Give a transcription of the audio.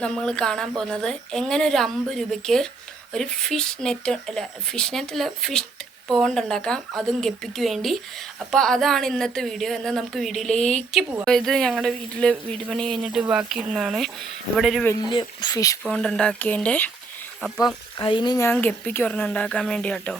നമ്മൾ കാണാൻ പോകുന്നത് എങ്ങനെ ഒരു 50 രൂപയ്ക്ക് ഒരു ഫിഷ് നെറ്റ് അല്ല, ഫിഷ് നെറ്റല്ല, ഫിഷ് പോണ്ട് ഉണ്ടാക്കാം, അതും ഗപ്പിക്ക് വേണ്ടി. അപ്പോൾ അതാണ് ഇന്നത്തെ വീഡിയോ. എന്നാൽ നമുക്ക് വീഡിയോയിലേക്ക് പോവാം. ഇത് ഞങ്ങളുടെ വീട്ടിൽ വീട് പണി കഴിഞ്ഞിട്ട് ബാക്കിയിരുന്നതാണ്. ഇവിടെ ഒരു വലിയ ഫിഷ് പോണ്ട് ഉണ്ടാക്കിയതിന്റെ. അപ്പം അതിന് ഞാൻ ഗപ്പിക്ക് ഒരെണ്ണം ഉണ്ടാക്കാൻ വേണ്ടി കേട്ടോ.